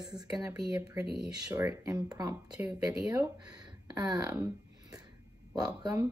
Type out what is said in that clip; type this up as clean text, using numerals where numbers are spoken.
This is gonna be a pretty short impromptu video. Welcome.